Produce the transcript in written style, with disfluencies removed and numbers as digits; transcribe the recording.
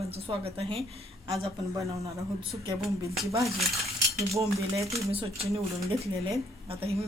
सर्वांचं स्वागत आहे. आज आपण बनवणार आहोत सुक्या बोंबीलची भाजी. हे बोंबील आहे, ते मी स्वच्छ निवडून घेतलेले आहेत. आता हे मी